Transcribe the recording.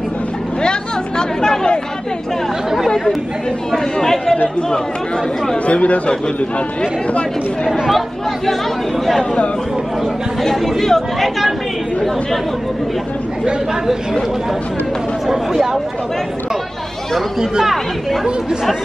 Evidence of good living. They're looking very.